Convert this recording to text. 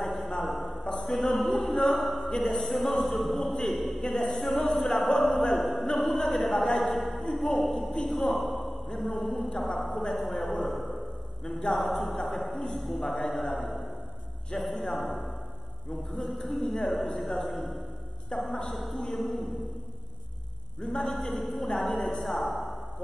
Qui mal. Parce que dans le monde, il y a des semences de bonté, il y a des semences de la bonne nouvelle. Dans le monde, il y a des bagailles qui sont plus bons, qui sont plus grands. Même le monde capable de commettre une erreur, même garantie qui fait plus bon bagaille dans la vie. Jeffrey Dahmer, un grand criminel aux États-Unis, qui t'a marché tout le monde. L'humanité est condamnée avec ça.